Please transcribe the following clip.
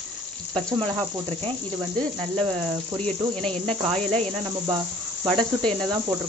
பச்சை மிளகா போட்டிருக்கேன். இது வந்து நல்லா பொரியட்டும். ஏன்னா எண்ணெய் காயலை, ஏன்னா நம்ம வடை சுட்ட எண்ணெய் தான் போட்டிருக்கோம்.